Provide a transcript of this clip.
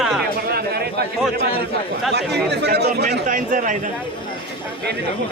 हो, चालतंय. मेन ताईंचं राहिलं.